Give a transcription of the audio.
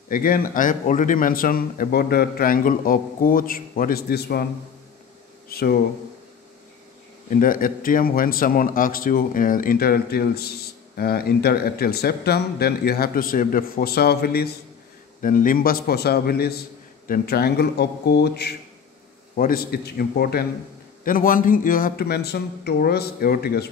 Again, I have already mentioned about the triangle of Koch. What is this one? So in the atrium, when someone asks you interatrial septum, then you have to save the fossa ovalis, then limbus fossa ovalis, then triangle of Koch. What is it important? Then one thing you have to mention, torus aorticus.